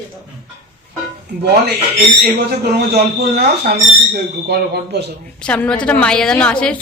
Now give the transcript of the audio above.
বল, এই বছর কোনো জল ফুল নাও, সামনে বছর ঘট বসাবো। সামনের বছরটা মাইয়া যেন আসে।